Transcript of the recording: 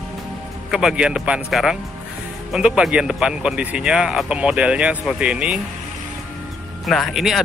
Ke bagian depan sekarang. Untuk bagian depan kondisinya atau modelnya seperti ini. Nah, ini.